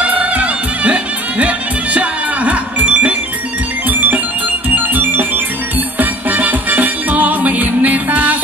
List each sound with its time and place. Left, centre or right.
0.0 s music: right
4.9 s music: right